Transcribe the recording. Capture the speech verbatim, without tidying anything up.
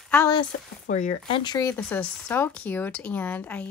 Alice, for your entry. This is so cute, and I